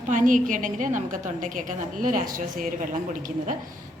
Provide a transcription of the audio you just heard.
പനിയൊക്കെ ഉണ്ടെങ്കിൽ നമുക്ക് തൊണ്ടയ്ക്കൊക്കെ നല്ലൊരു ആശ്വാസം ഈ ഒരു വെള്ളം കുടിക്കുന്നത്.